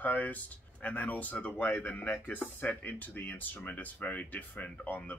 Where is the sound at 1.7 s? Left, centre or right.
Left.